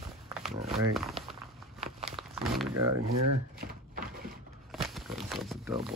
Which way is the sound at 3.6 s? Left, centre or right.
Right.